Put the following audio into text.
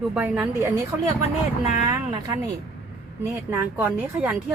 ดูใบนั้นดิอันนี้เขาเรียกว่าเนตรนางนะคะนี่ เนตรนางก่อนนี้ขยันเที่ยว